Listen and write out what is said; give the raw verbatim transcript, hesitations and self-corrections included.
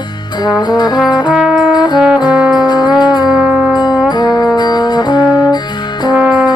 (no speech)